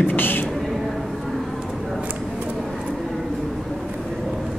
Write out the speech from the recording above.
يبكي.